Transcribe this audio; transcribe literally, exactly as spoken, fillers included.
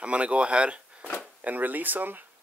I'm gonna go ahead and release them.